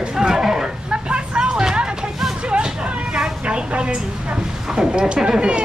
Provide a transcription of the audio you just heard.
那拍手话啊，开到手啊！